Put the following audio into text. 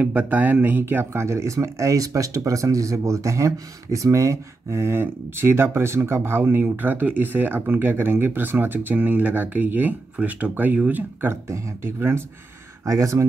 बताया नहीं कि आप कहाँ जा रहे। इसमें अस्पष्ट प्रश्न जिसे बोलते हैं, इसमें सीधा प्रश्न का भाव नहीं उठ रहा, तो इसे अपन क्या करेंगे, प्रश्नवाचक चिन्ह नहीं लगा के ये फुल स्टॉप का यूज करते हैं। ठीक फ्रेंड्स, आगे समझ।